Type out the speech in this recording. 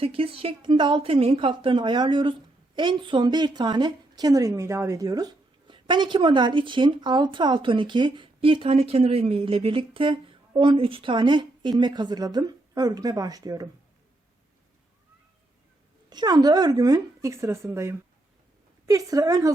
8 şeklinde 6 ilmeğin katlarını ayarlıyoruz. En son bir tane kenar ilmeği ilave ediyoruz. Ben iki model için 6 6 12 bir tane kenar ilmeği ile birlikte 13 tane ilmek hazırladım. Örgüme başlıyorum. Şu anda örgümün ilk sırasındayım. Bir sıra ön